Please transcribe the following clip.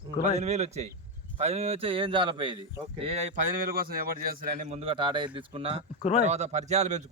15,000 వచ్చాయి. 15,000 వచ్చాయి, ఏం చాలపోయేది. ఏ 15,000 కోసం ఎవరు చేస్తారని ముందుగా టాటా ఏస్ తీసుకున్నా. తర్వాత పరిచయాలు పెంచుకున్నా.